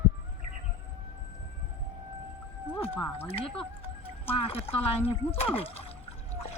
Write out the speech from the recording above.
ও বাবা, ইয়ে তো পাকের তলায় নিয়ে পুঁতলো।